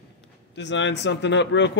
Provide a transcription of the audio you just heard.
Design something up real quick.